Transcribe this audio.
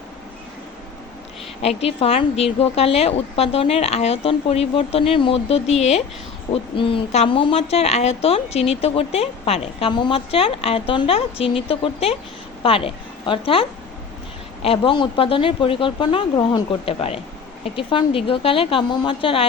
একটি ফার্ম দীর্ঘকালে উৎপাদনের আয়তন পরিবর্তনের মধ্য দিয়ে কাম্যমাত্রার আয়তন চিহ্নিত করতে পারে, কাম্যমাত্রার আয়তনটা চিহ্নিত করতে পারে, অর্থাৎ এবং উৎপাদনের পরিকল্পনা গ্রহণ করতে পারে। একটি ফার্ম দীর্ঘকালে কাম্যমাত্রার।